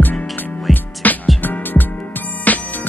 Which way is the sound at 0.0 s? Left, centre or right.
Left.